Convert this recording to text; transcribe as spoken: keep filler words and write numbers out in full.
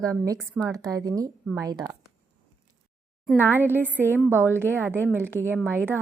Mix ಮಾಡ್ತಾ ಇದ್ದೀನಿ ಮೈದಾ. ನಾನಿಲ್ಲಿ ಸೇಮ್ ಬೌಲ್ಗೆ ಅದೇ ಮಿಲ್ಕಿಗೆ ಮೈದಾ.